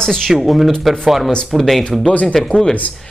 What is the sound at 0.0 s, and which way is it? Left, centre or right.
Speech, centre.